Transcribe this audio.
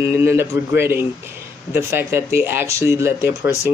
And end up regretting the fact that they actually let their person